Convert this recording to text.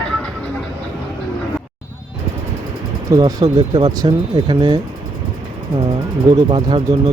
তো দর্শক দেখতে পাচ্ছেন এখানে গরু বাঁধার জন্য।